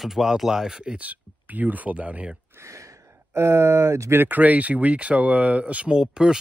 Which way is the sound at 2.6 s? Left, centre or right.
Right.